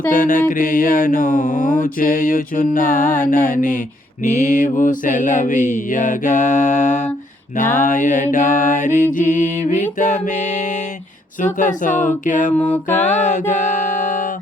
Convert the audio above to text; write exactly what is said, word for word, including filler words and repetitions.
నూతన క్రియను చేయుచున్నానని నీవు సెలవీయగా, నా ఎడారి జీవితమే సుఖ సౌఖ్యము కాగా.